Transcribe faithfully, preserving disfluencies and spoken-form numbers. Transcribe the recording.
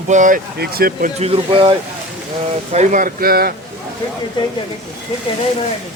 रुपये, एकशे पंचवीस रुपये, अं, साई मार्क.